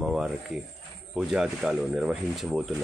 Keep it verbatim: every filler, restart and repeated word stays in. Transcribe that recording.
అమ్మవారికి పూజాధికాలు నిర్వహించబోతున్నారు.